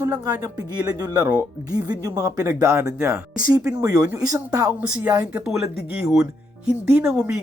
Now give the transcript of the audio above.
Lang nga niyang pigilan yung laro given yung mga pinagdaanan niya. Isipin mo yon, yung isang taong masiyahin katulad ni Gihun, hindi na.